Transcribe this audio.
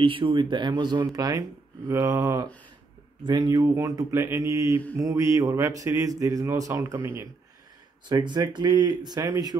Issue with the Amazon Prime, when you want to play any movie or web series, there is no sound coming in. So exactly same issue.